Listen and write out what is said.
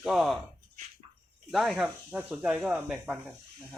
ก็ได้ครับ ถ้าสนใจก็แบ่งปันกันนะครับ